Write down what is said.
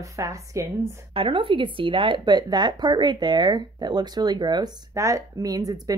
Fastkins. I don't know if you could see that, but that part right there that looks really gross, that means it's been